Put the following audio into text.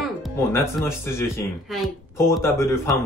もう夏の必需品、ポータブルファン。